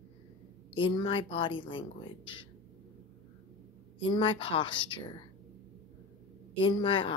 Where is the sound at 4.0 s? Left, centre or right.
Left.